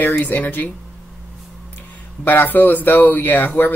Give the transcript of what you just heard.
Aries energy. But I feel as though, yeah, whoever